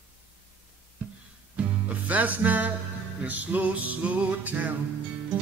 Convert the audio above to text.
A fast night in a slow, slow town.